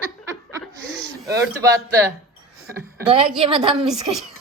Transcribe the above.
Örtü battı. Dayak yemeden biz kaçıyoruz.